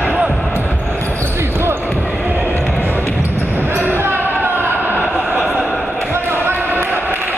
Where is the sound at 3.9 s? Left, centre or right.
Right.